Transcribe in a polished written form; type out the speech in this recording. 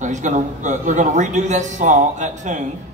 So they're going to redo that song, that tune.